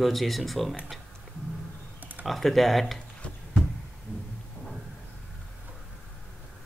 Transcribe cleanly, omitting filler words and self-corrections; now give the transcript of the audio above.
JSON format. After that,